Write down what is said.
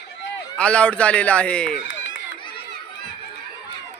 All out झालेला आहे.